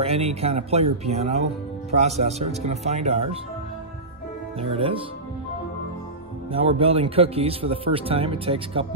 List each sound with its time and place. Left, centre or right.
0.0 s speech: centre
4.6 s speech: centre
6.5 s speech: centre